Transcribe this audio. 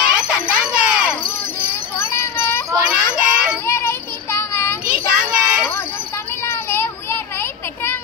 தந்தாங்க. தூது போனாங்க போனாங்க. துயரை தீர்த்தாங்க தீர்த்தாங்க. ஓதும் தமிழாலே உயர்வை பெற்றாங்க.